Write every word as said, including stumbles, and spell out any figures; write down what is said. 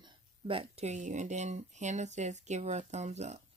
Back to you. And then Hannah says, give her a thumbs up.